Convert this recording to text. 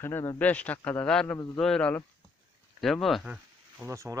Hemen 5 dakikada karnımızı doyuralım. Değil mi? Ondan sonra.